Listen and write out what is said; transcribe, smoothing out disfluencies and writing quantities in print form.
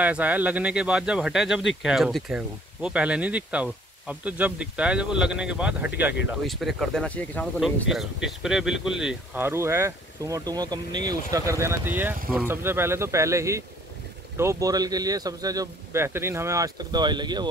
ऐसा है, लगने के बाद जब हटे जब दिखे है, जब दिखे है वो पहले नहीं दिखता वो, अब तो जब दिखता है जब वो लगने के बाद हट गया कीड़ा। तो स्प्रे कर देना चाहिए किसान को? तो नहीं स्प्रे बिल्कुल जी, हारू है टूमो टूमो कंपनी की, उसका कर देना चाहिए। और सबसे पहले तो पहले ही टॉप बोरल के लिए सबसे जो बेहतरीन हमें आज तक दवाई लगी है वो।